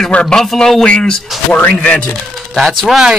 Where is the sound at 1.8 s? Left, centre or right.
Left.